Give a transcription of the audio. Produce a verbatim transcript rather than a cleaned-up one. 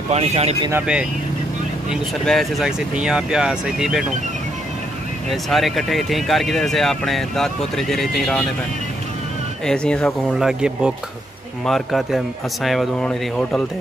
पानी शानी पीना पे इंगू सरबे से सकसी थी पिया सही थी बैठूं। ये सारे इकट्ठे थी कर किधर से अपने दांत पोतरे जेरे थी राने पे। ऐसी सब होने लग गई भुख मार्का ते असां वधू होने थी होटल ते।